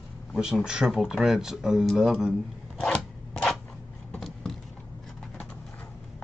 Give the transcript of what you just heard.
With some triple threads 11.